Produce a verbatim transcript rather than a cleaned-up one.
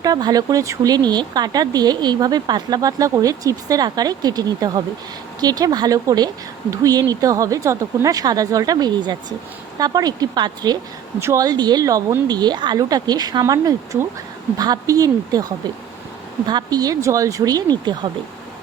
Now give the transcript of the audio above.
ভালো করে ছুলে নিয়ে কাটার দিয়ে এইভাবে পাতলা পাতলা করে চিপসের আকারে কেটে নিতে হবে। কেটে ভালো করে ধুয়ে নিতে হবে যতক্ষণ না সাদা জলটা বেরিয়ে যাচ্ছে। তারপর একটি পাত্রে জল দিয়ে লবণ দিয়ে আলুটাকে সামান্য একটু ভাপিয়ে নিতে হবে। ভাপিয়ে জল ঝরিয়ে নিতে হবে।